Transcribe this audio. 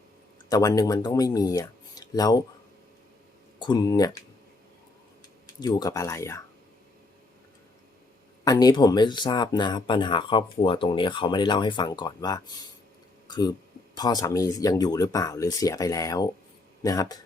แต่วันหนึ่งมันต้องไม่มีอ่ะแล้ว คุณเนี่ยอยู่กับอะไรอ่ะ อันนี้ผมไม่ทราบนะปัญหาครอบครัวตรงนี้เขาไม่ได้เล่าให้ฟังก่อนว่า คือพ่อสามียังอยู่หรือเปล่าหรือเสียไปแล้ว นะครับ